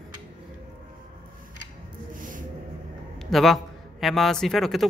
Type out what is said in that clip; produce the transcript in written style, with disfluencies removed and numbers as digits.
Dạ vâng, em xin phép được kết thúc.